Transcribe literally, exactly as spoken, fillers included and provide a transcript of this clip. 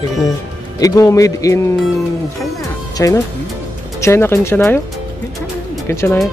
네. 이거 made in China. China? China 괜찮아요? 괜찮아요. 괜찮아요?